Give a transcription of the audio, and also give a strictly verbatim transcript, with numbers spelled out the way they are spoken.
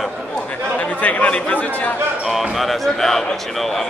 Have you taken any visits yet? Um, not as of now, but you know, I'm.